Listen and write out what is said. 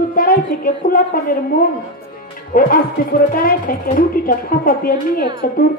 দাঁড়াই থেকে পোলাপানের মন, ও আস্তে করে দাঁড়াই থেকে রুটিটা থাপা দিয়ে নিয়ে একটা দূর।